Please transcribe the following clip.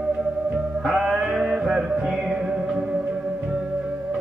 I've had a few.